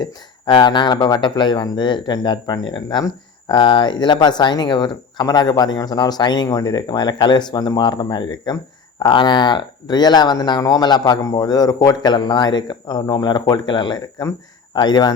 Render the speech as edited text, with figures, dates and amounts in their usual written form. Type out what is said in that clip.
நாங்கள் இப்போ பட்டர்ஃப்ளை வந்து ரெண்டு ஆட் பண்ணியிருந்தோம். இதில் இப்போ சைனிங் ஒரு கமராவுக்கு பார்த்தீங்கன்னு சொன்னால் ஒரு சைனிங் ஒன்று இருக்கும். அதில் கலர்ஸ் வந்து மாறுற மாதிரி இருக்கும். ஆனால் ரியலாக வந்து நாங்கள் நார்மலாக பார்க்கும்போது ஒரு கோட் கலரில் தான் இருக்கும். நார்மலாக ஒரு கோட் கலரில் இருக்கும். இது வந்து.